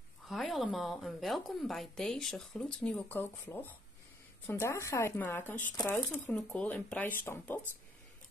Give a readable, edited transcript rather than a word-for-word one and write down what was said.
Hi allemaal en welkom bij deze gloednieuwe kookvlog. Vandaag ga ik maken spruiten, groene kool en prei stamppot.